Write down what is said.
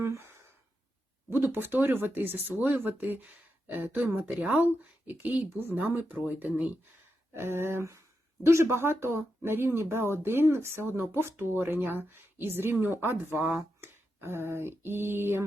Буду повторювати і засвоювати той матеріал, який був нами пройдений. Дуже багато на рівні B1 все одно повторення із рівню А2. І